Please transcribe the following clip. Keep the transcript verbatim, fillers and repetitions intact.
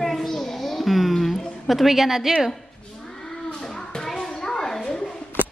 Mm. What are we gonna do? I don't know.